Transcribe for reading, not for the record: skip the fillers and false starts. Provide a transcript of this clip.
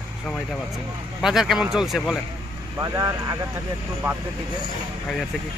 সময়টা পাচ্ছেন না। বাজার কেমন চলছে বলেন? বাজার আগের থেকে একটু বাড়তে দিকে। আগের থেকে।